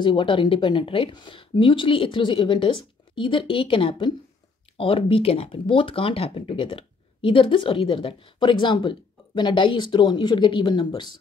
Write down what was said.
What are independent, right? Mutually exclusive event is either A can happen or B can happen. Both can't happen together. Either this or either that. For example, when a die is thrown, you should get even numbers.